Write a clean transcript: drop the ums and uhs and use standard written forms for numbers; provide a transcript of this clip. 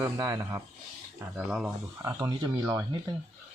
พิ่มได้นะครับ เดี๋ยวเราลองดูตรงนี้จะมีรอยนิดนึง